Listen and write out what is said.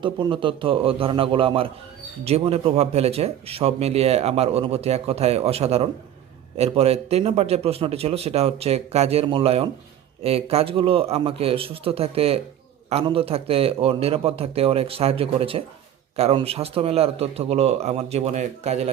গুরুত্বপূর্ণ তথ্য ও ধারণাগুলো আমার জীবনে প্রভাব ফেলেছে। সব মিলিয়ে আমার অনুভূতি এক কথায় অসাধারণ। এরপরে 3 নম্বর যে প্রশ্নটি ছিল সেটা হচ্ছে কাজের মূল্যায়ন। এই কাজগুলো আমাকে সুস্থ থাকতে, আনন্দ থাকতে ও নিরাপদ থাকতে অনেক সাহায্য করেছে, কারণ স্বাস্থ্য মেলার তথ্যগুলো আমার জীবনে কাজে।